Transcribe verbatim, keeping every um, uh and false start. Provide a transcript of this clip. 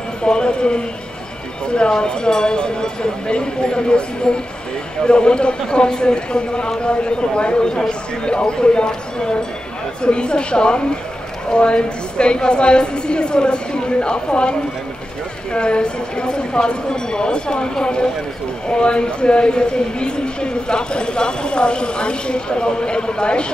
Vorwärts zu der, zu der, ich sag mal, zu dem Wendepunkt am höchsten Punkt wieder runtergekommen sind, konnten wir dann wieder vorbei und halt die Aufholjagd äh, zur Lisa starten. Und ich denke, was war jetzt sicher so, dass ich in den Abfahrten äh, sich immer so ein paar Sekunden rausfahren konnte. Und äh, hier so ein Wiesenstück, eine Flach, eine Flachpassage und Anstieg, da waren wir etwa gleich.